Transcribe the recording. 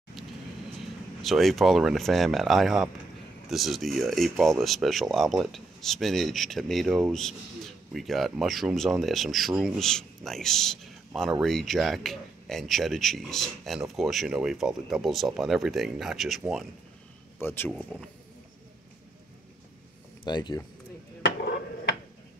So A Father and the fam at IHOP. This is the A Father special omelet. Spinach, tomatoes. We got mushrooms on there, some shrooms. Nice. Monterey Jack and cheddar cheese. And of course, you know, A Father doubles up on everything, not just one, but two of them. Thank you. Thank you.